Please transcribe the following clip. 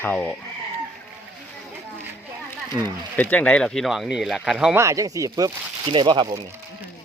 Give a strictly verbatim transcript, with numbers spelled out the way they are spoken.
เขา อืมเป็นจังไดล่ะพี่น้องนี่ล่ะคันเฮามาจังซี่ปึ๊บกินได้บ่ครับผมนี่?